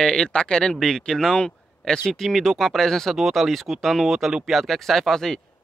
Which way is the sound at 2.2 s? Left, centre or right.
Centre.